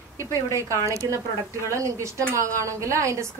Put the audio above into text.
ഇപ്പൊ ഇവിടെ ഈ കാണിക്കുന്ന പ്രൊഡക്റ്റുകൾ നിങ്ങൾക്ക് ഇഷ്ടമാകുകയാണെങ്കിൽ അതിന്റെ